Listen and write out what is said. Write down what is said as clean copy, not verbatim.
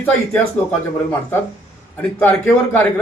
इतिहास लोकांच्या पर्यंत मांडतात आणि तारखेवर कार्यक्रम.